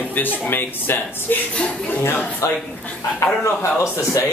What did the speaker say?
If this makes sense. You know, like, I don't know how else to say.